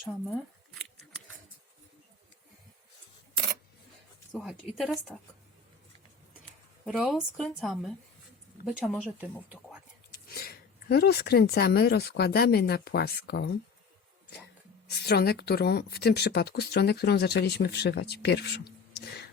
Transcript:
Słuchajcie, i teraz tak. Rozkręcamy. Bycia może ty mów dokładnie. Rozkręcamy, rozkładamy na płasko stronę, którą, w tym przypadku stronę, którą zaczęliśmy wszywać, pierwszą.